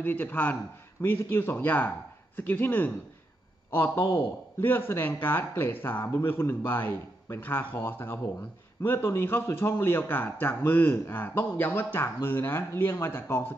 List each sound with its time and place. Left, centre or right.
0.0 s a man's voice: left
4.1 s a man's voice: left